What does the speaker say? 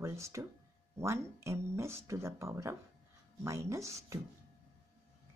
Equals to 1 ms to the power of minus 2.